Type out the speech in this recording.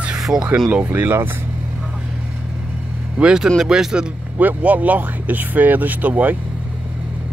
It's fucking lovely, lads. What lock is furthest away?